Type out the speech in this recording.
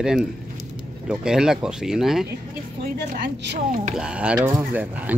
Miren lo que es la cocina, ¿eh? Es que soy de rancho. Claro, de rancho.